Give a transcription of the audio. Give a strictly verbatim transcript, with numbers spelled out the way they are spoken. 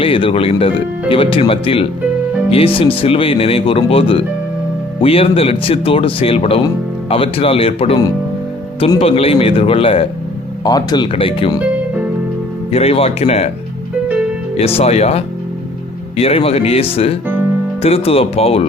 எதிர்கொள்கின்றது. இவற்றின் மத்தியில் இயேசுவின் சிலுவையை நினைவுகூறும்போது உயர்ந்த லட்சியத்தோடு செயல்படவும் அவற்றினால் ஏற்படும் துன்பங்களையும் எதிர்கொள்ள ஆற்றல் கிடைக்கும். இறைவாக்கினர் எசாயா, இறைமகன் இயேசு, திருத்தூதர் பவுல்.